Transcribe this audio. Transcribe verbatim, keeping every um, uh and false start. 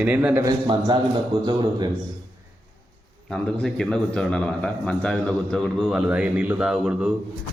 నేనేంటంటే ఫ్రెండ్స్, మంచాల మీద కూర్చోకూడదు ఫ్రెండ్స్, అందుకోసం కింద కూర్చోండి అనమాట. మంచాల మీద కూర్చోకూడదు, వాళ్ళు తాగే నీళ్ళు తాగకూడదు.